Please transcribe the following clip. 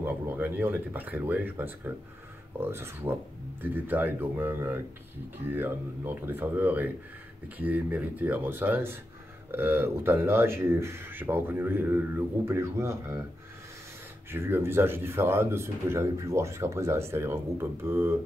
À vouloir gagner, on n'était pas très loin. Je pense que ça se joue à des détails, dont un qui est en notre défaveur et qui est mérité à mon sens. Autant là, j'ai pas reconnu le groupe et les joueurs. J'ai vu un visage différent de ceux que j'avais pu voir jusqu'à présent, c'est-à-dire un groupe un peu.